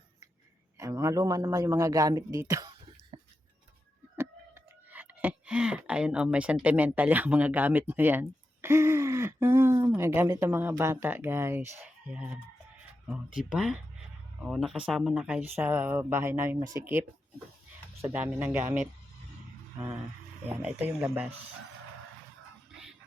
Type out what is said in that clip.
Ayan, mga luma naman yung mga gamit dito. Ayun, oh, may sentimental yung mga gamit na yan. Ah, mga gamit ng mga bata, guys. Yan. Oh, di ba? Oh, nakasama na kayo sa bahay namin masikip. Sa dami ng gamit. Ah, ayan. Ito yung labas.